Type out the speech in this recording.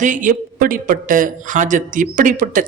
எப்படிப்பட்ட ஹாஜத், எப்படிப்பட்ட